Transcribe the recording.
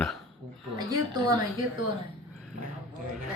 ยืดตัวหน่อย ยืดตัวหน่อย